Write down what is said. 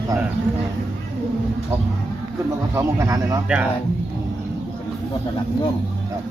ครับ เอาขึ้นบขสมุกดาหารเลยเนาะ จ้า รถตลาดโยม ครับ